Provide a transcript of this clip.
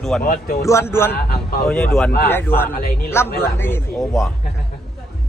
ด่วน บอสโจ ด่วนด่วน อ่างเปา โอ้ยยายด่วน ว่า ยายด่วน ฝากอะไรนี่แหละ ล่ำด่วนได้ยิน โอ้บ่